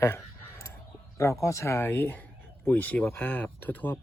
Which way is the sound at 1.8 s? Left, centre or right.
Left.